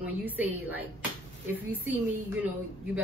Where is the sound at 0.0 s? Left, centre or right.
Centre.